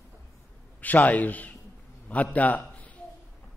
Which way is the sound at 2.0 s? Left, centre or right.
Centre.